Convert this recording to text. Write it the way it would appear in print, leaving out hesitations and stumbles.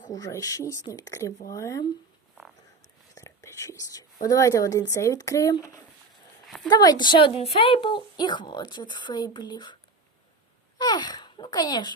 Уже 6, не відкриваємо. 4, 5, 6. О, давайте один цей відкриємо. Давайте ще один фейбл і хватить фейблів. Ех, ну, конечно.